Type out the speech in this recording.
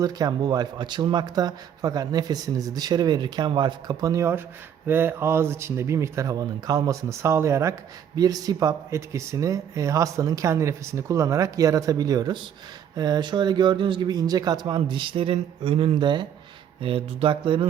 Alırken bu valf açılmakta fakat nefesinizi dışarı verirken valf kapanıyor ve ağız içinde bir miktar havanın kalmasını sağlayarak bir CPAP etkisini hastanın kendi nefesini kullanarak yaratabiliyoruz. Şöyle gördüğünüz gibi ince katman dişlerin önünde, dudakların